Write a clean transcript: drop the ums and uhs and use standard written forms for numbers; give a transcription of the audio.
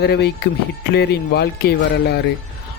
வைக்கும் ஹிட்லரின் வாழ்க்கை வரலாறு.